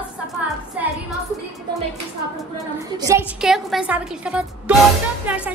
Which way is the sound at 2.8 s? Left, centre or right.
Centre.